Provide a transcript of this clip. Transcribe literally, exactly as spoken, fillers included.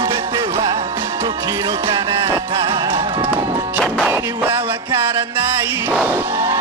ては時の彼方、君にはわからない。